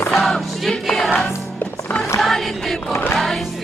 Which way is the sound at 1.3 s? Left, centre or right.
Left.